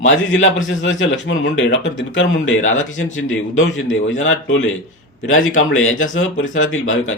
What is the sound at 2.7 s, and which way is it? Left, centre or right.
Speech, left.